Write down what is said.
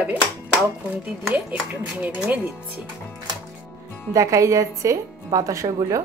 তাও খুন্তি দিয়ে একটু ভেঙে ভেঙে দিচ্ছি। দেখাই যাচ্ছে বাতাসাগুলো।